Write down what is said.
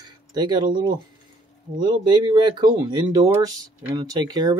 They got a little baby raccoon indoors. They're going to take care of it.